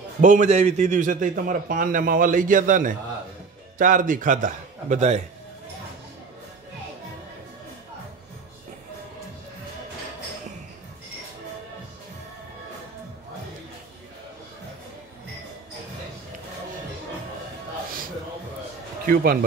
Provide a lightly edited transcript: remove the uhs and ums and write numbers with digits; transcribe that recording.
બહુ મજા આવી તે દિવસે. તે તમારા પાન ને માવા લઈ ગયા હતા ને, 4 દી ખાધા બધાએ. કયું પાન?